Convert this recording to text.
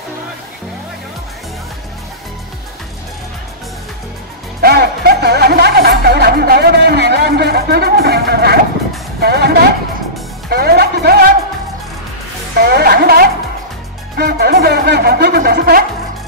Rồi, các triệu ảnh đá các bạn tự động đội bên này lên vô vị trí đúng hàng đường thẳng. Triệu ảnh đá, triệu đá di chuyển lên, triệu ảnh đá di chuyển vô ngay vị trí chuẩn bị xuất phát.